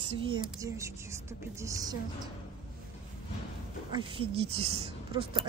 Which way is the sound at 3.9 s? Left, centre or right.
Centre.